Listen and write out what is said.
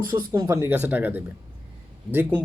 Outsource কোম্পানির কাছে টাকা দেবে, যে।